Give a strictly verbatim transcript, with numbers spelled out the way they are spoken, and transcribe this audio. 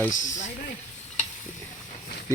Guys.